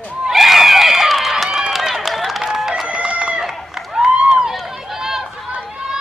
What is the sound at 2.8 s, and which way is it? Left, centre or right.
Chicken, right.